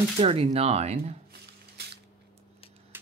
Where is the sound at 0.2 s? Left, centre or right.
Right.